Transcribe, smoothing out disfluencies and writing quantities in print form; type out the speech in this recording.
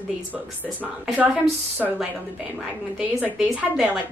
These books this month. I feel like I'm so late on the bandwagon with these. Like, these had their like